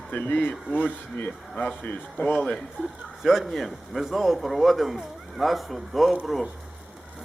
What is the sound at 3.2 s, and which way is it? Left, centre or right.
A man's voice, centre.